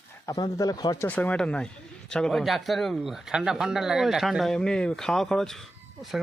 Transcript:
আপনাদের তাহলে খরচা সেরকম একটা নাই ছাগল পালন? ওই ডাক্তার ঠান্ডা ফান্ডা লাগে। ওই ঠান্ডা, এমনি খাওয়া খরচ।